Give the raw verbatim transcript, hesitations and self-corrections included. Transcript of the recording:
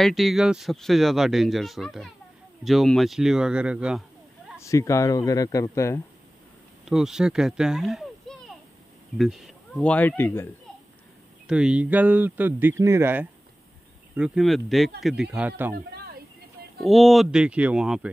White eagle सबसे ज़्यादा dangerous होता है, जो मछली वगैरह का शिकार वगैरह करता है, तो उसे कहते हैं वाइट ईगल। तो ईगल तो दिख नहीं रहा है, रुकिए मैं देख के दिखाता हूँ। वो देखिए वहाँ पे।